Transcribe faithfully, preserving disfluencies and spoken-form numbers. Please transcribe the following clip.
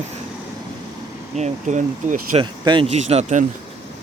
Nie wiem, którędy tu jeszcze pędzić na ten.